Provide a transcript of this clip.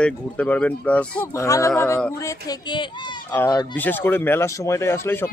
ঘুরতে পারবেন, প্লাস খুব ভালোভাবে ঘুরে থেকে। আর বিশেষ করে মেলার সময়টাই আসলেই সব।